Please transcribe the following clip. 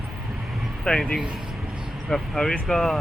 แต่จริงๆแบบปารีสก็